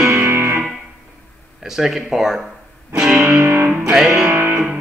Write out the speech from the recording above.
That second part, G, A.